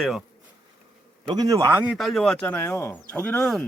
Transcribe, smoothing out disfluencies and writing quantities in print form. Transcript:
여기 이제 왕이 딸려왔잖아요. 저기는.